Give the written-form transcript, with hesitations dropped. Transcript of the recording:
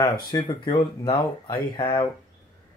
Super cool. Now I have